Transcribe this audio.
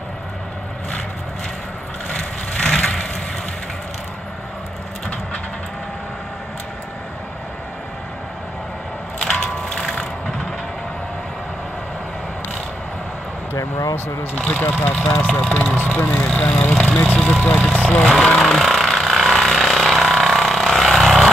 Camera also doesn't pick up how fast that thing is spinning. It kind of makes it look like it's slowing down.